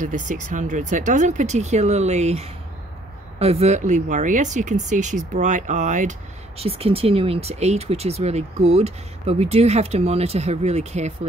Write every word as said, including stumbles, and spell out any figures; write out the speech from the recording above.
The six hundred. So it doesn't particularly overtly worry us. You can see she's bright-eyed. She's continuing to eat, which is really good, but we do have to monitor her really carefully.